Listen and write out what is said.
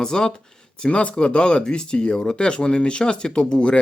Назад. Ціна складала 200 євро. Теж вони не часті, то був.